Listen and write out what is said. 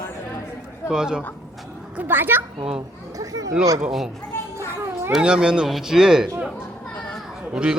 그거 하자. 그거 맞아? 어. 일로 와봐. 어. 왜냐면 우주에 우리가.